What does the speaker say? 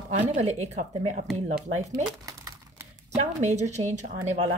आने वाले एक हफ्ते में अपनी लव लाइफ में क्या मेजर चेंज आने वाला।